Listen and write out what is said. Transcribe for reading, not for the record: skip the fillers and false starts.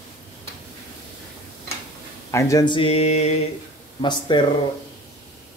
Andyan si Master.